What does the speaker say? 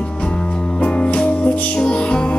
But your heart.